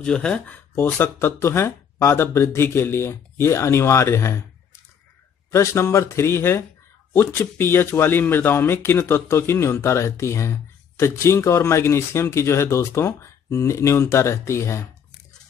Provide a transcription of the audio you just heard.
जो है पोषक तत्व हैं पादप वृद्धि के लिए, ये अनिवार्य हैं। प्रश्न नंबर 3 है, उच्च पीएच वाली मृदाओं में किन तत्वों की न्यूनता रहती है? तो जिंक और मैग्नीशियम की जो है दोस्तों न्यूनता रहती है।